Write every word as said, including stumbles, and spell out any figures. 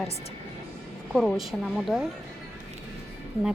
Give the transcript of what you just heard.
Вкорочена модель. Не.